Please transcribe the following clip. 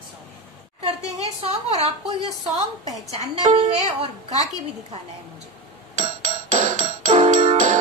करते हैं सॉन्ग, और आपको ये सॉन्ग पहचानना भी है और गा के भी दिखाना है मुझे।